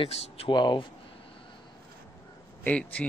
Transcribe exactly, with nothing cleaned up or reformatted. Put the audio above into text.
Six, twelve, eighteen.